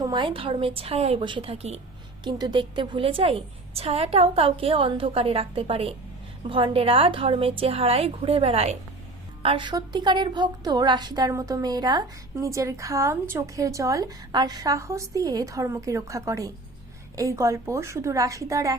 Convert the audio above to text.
সময় ধর্মের ছায়ায় বসে থাকি, কিন্তু দেখতে ভুলে যাই ছায়াটাও কাউকে অন্ধকারে রাখতে পারে। ভণ্ডেরা ধর্মের চেহারায় ঘুরে বেড়ায়, আর সত্যিকারের ভক্ত রাশিদার মতো মেয়েরা নিজের ঘাম, চোখের জল আর সাহস দিয়ে ধর্মকে রক্ষা করে। এই গল্প শুধু রাশিদার।